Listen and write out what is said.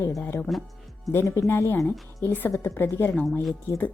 ആരോപണം. ഇതിനു പിന്നാലെയാണ് എലിസബത്ത് പ്രതികരണവുമായി എത്തിയത്.